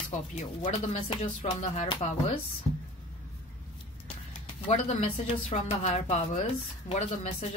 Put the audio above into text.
Scorpio? What are the messages from the higher powers? What are the messages from the higher powers? What are the messages?